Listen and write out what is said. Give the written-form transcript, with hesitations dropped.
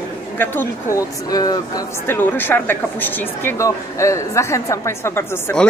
Gatunku w stylu Ryszarda Kapuścińskiego. Zachęcam Państwa bardzo serdecznie.